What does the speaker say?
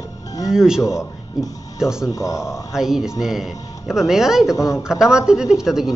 よいしょ。ドスンコ。はい、いいですね。やっぱメガナイトこの固まって出てきた時に。